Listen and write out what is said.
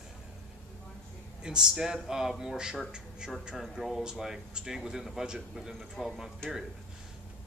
Instead of more short-term goals like staying within the budget within the 12-month period.